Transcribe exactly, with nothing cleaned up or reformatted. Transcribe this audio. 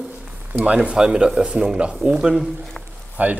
In meinem Fall mit der Öffnung nach oben. Halte